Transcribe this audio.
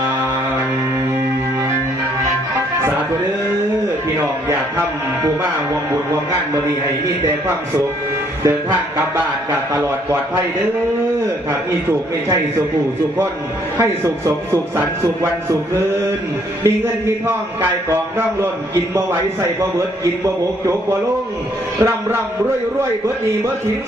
ง สาธุเด้อพี่น้องอยากทำผู้มาห่วมบุญห่วมงานมื้อนี้ให้มีแต่ความสุข เดินทางกลับบ้านกับตลอดปลอดภัยเด้อครับมีสุขไม่ใช่สุขผู้สุขคน ให้สุขสมสุขสันต์สุขวันสุขคืน มีเงินมีทองกายกองร่องล้น กินบ่ไหวใส่บ่เบิดกินบ่บกจกบ่ลงร่ำร่ำรวยรวยเบิดหนี้เบิดสิน